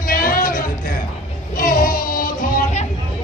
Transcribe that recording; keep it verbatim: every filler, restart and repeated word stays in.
แล้ว ได้แต้ม โอ้ ถอน